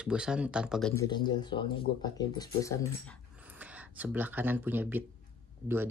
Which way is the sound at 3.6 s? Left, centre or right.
Centre.